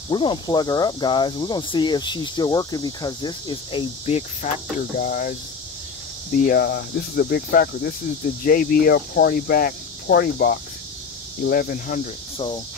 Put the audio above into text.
We're gonna plug her up, guys. We're gonna see if she's still working, because this is a big factor, guys. This is a big factor. This is the JBL PartyBox 1100. So